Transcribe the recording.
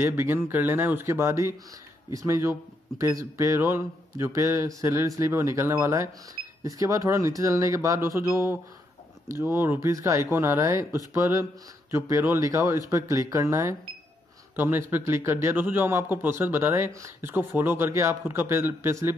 Begin कर लेना है। उसके बाद ही इसमें जो पेरोल जो पे सैलरी स्लिप है वो निकलने वाला है। इसके बाद थोड़ा नीचे चलने के बाद दोस्तों जो रुपीज़ का आइकॉन आ रहा है उस पर जो पेरोल लिखा हुआ है इस पर क्लिक करना है। तो हमने इस पर क्लिक कर दिया। दोस्तों जो हम आपको प्रोसेस बता रहे हैं इसको फॉलो करके आप खुद का पे स्लिप।